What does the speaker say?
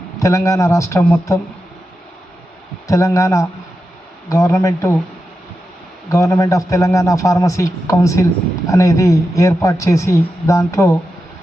తెలంగాణ రాష్ట్రం మొత్తం Telangana government of Telangana pharmacy council అనేది ఏర్పాటు చేసి దాంట్లో.